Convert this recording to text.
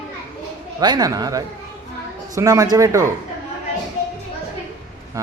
రాయి నాన్న, రాయి. సున్నా మంచిగా పెట్టు.